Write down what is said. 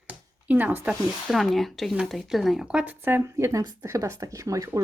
I na ostatniej stronie, czyli na tej tylnej okładce, jeden chyba z takich moich